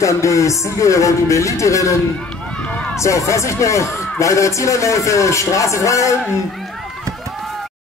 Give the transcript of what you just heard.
Dann die Siegerehrung im Elite-Rennen. So, Vorsicht noch, weitere Zieleinläufe, Straße freihalten.